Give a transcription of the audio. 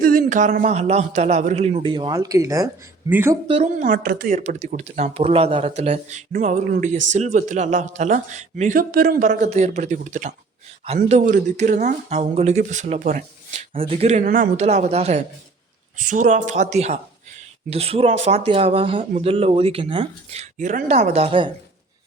இதன் காரணமாக அல்லாஹ் தாலா அவர்களினுடைய வாழ்க்கையில் மிக பெரும் மாற்றத்தை ஏற்படுத்தி கொடுத்துட்டான். பொருளாதாரத்தில் இன்னும் அவர்களுடைய செல்வத்தில் அல்லாஹ் தாலா மிக பெரும் பரக்கத்தை ஏற்படுத்தி கொடுத்துட்டான். அந்த ஒரு திக்ரு தான் நான் உங்களுக்கு இப்போ சொல்ல போகிறேன். அந்த திக்ரு என்னென்னா, முதலாவதாக சூரா ஃபாத்திஹா. இந்த சூரா ஃபாத்திஹாவாக முதல்ல ஓதிக்கங்க. இரண்டாவதாக